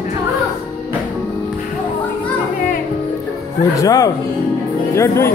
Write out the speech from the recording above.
Good job. You're doing.